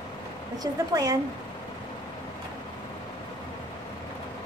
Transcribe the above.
which is the plan.